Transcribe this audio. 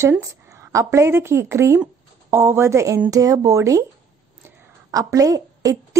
Apply the cream over the entire body. Apply a